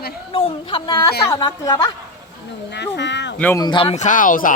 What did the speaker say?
หนุ่มทำนาสาวนาเกลือปะ หนุ่มนาข้าว หนุ่มทำข้าวส